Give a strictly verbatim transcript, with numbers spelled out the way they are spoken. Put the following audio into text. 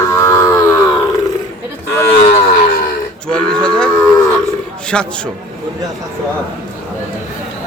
চুয়াল্লিশ হাজার সাতশো।